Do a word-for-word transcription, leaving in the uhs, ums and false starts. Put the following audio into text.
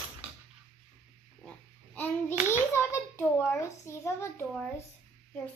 Yeah. And these are the doors. These are the doors. They're